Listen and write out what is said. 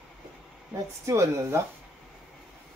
Next വരുന്നത് ഇതാ.